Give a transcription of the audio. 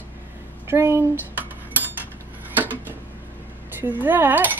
Drained. To that,